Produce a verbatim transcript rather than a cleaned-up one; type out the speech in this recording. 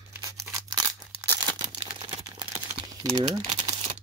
Here.